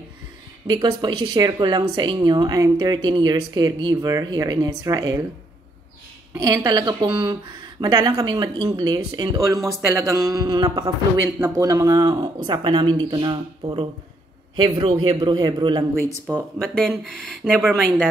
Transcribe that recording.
Because po, isi-share ko lang sa inyo, I'm 13 years caregiver here in Israel. And talaga pong madalang kaming mag-English and almost talagang napaka-fluent na po ng mga usapan namin dito na puro Hebrew, Hebrew, Hebrew language po. But then, never mind that.